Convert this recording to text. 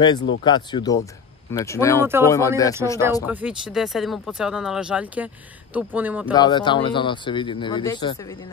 Bez lokaciju do ovde. Znači, nemamo pojma gde smo, šta smo. Ovde u kafić gde sedimo po ceo dan na ležaljke, tu punimo telefoni. Da, tamo ne znam da se vidi, ne vidi se. Se vidi, ne.